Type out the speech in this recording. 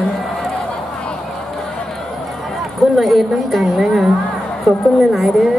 คนร้อยเอ็ดนำกันนะคะ ขอบคุณหลายๆ เด้